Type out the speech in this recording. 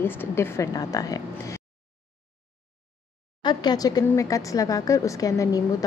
Taste different आता है। अब क्या चिकन में कट्स लगाकर उसके अंदर नींबू।